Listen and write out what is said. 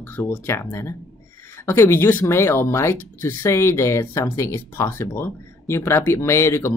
ស្រួលចាំដែរណា។ Okay, we use may or might to say that something is possible. យើងប្រើពាក្យ may ឬក៏